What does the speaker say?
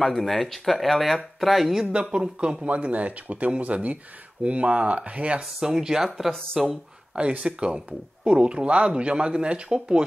Magnética, ela é atraída por um campo magnético. Temos ali uma reação de atração a esse campo. Por outro lado, o diamagnético é oposto.